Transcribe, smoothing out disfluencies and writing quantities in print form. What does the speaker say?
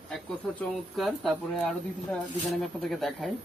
এক কথা চমৎকার। তারপরে আরো দুই তিনটা ডিজাইন আমি আপনাদেরকে দেখাই।